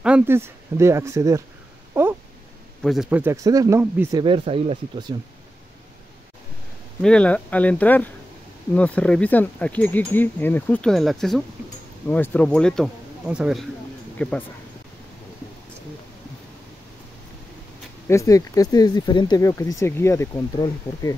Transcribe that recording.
Antes de acceder o pues después de acceder, ¿no? Viceversa ahí la situación. Miren, al entrar nos revisan aquí, justo en el acceso, nuestro boleto. Vamos a ver qué pasa. Este es diferente, veo que dice guía de control. ¿Por qué?